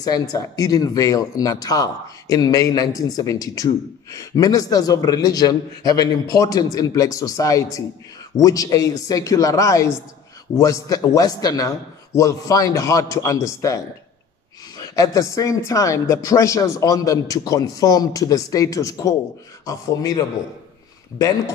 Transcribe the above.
Center, Edenvale, Natal, in May 1972. Ministers of religion have an importance in black society, which a secularized Westerner will find hard to understand. At the same time, the pressures on them to conform to the status quo are formidable. Ben.